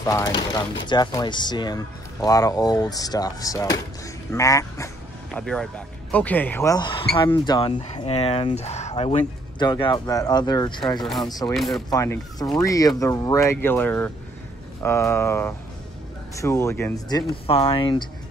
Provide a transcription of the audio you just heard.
Find, but I'm definitely seeing a lot of old stuff, so Matt, I'll be right back. Okay, well, I'm done, and I went dug out that other treasure hunt, so we ended up finding 3 of the regular Tooligans. Didn't find